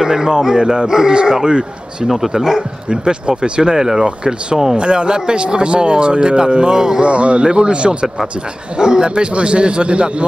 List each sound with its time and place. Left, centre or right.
0.0 s speech: centre
1.5 s speech: right
2.0 s speech: centre
2.9 s speech: right
3.7 s speech: centre
4.0 s speech: right
7.0 s speech: right
8.7 s speech: right